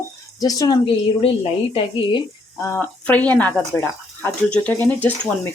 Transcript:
Just ನಮಗೆ ಈರುಳ್ಳಿ ಲೈಟಾಗಿ ಫ್ರೈ ಏನಾಗೋದು ಬೇಡ, ಅದ್ರ ಜೊತೆಗೇ ಜಸ್ಟ್ ಒಂದು ಮಿಕ್ಸ್.